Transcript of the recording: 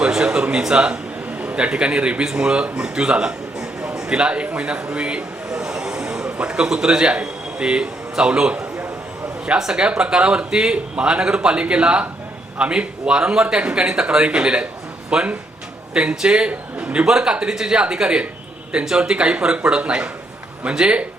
वर्ष तरुणीचा त्या ठिकाणी रेबीजमुळं मृत्यू झाला. तिला एक महिन्यापूर्वी भटकं कुत्रं जे आहे ते चावलं होतं. ह्या सगळ्या प्रकारावरती महानगरपालिकेला आम्ही वारंवार त्या ठिकाणी तक्रारी केलेल्या आहेत, पण त्यांचे निबर कात्रीचे जे अधिकारी आहेत त्यांच्यावरती काही फरक पडत नाही. म्हणजे.